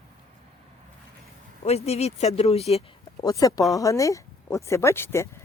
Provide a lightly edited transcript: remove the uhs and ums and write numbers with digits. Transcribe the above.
Ось дивіться, друзі, оце пагони, оце, бачите?